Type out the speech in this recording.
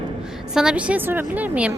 Sana bir şey sorabilir miyim?